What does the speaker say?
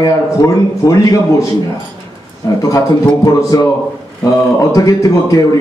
할 권리가 무엇인가, 또 같은 동포로서 어떻게 뜨겁게 우리.